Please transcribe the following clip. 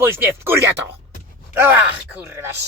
Bo już mnie wkurwia to! Ach, kurwa.